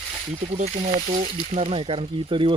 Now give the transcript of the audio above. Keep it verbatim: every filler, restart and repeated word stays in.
इथं कुठं तुम्हाला तो दिसणार नाही, कारण की इथं रिवर्स.